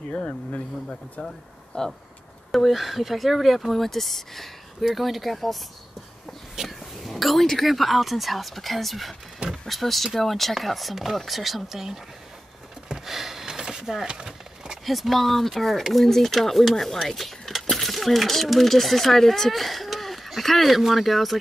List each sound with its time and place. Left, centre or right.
0.1 s speech: left
1.7 s speech: left
2.5 s speech: centre
6.5 s a sound: centre
7.5 s speech: centre
12.8 s a sound: centre
14.9 s speech: centre